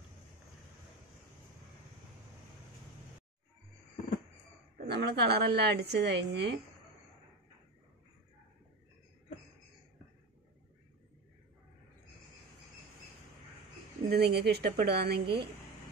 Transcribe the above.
നമ്മൾ കളറെല്ലാം അടിച്ച് കഴിഞ്ഞ് ഇത് നിങ്ങൾക്ക് ഇഷ്ടപ്പെടുകയാണെങ്കിൽ.